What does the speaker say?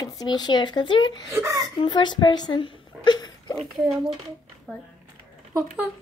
To be a sheriff because you're the first person. Okay, I'm okay. Bye.